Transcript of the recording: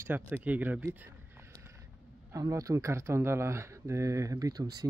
Așteaptă că e grăbit. Am luat un carton de ăla de bitum.